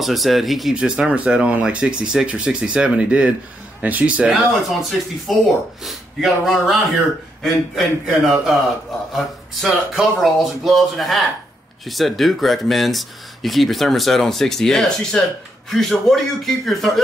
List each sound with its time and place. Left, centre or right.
0.0 s speech: centre
4.4 s speech: centre